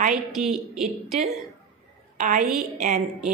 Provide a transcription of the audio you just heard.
IT it, INA।